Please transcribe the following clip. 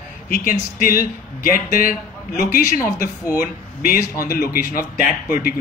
He can still get the location of the phone based on the location of that particular.